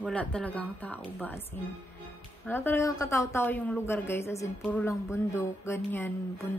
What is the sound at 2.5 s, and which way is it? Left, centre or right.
A woman's voice, centre.